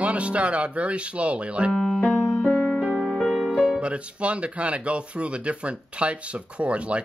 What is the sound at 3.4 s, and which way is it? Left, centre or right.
Speech, centre.